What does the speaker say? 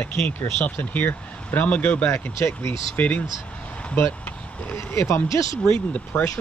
A kink or something here, but I'm gonna go back and check these fittings. But if I'm just reading the pressure